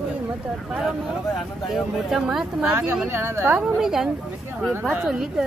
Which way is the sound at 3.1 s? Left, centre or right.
Right.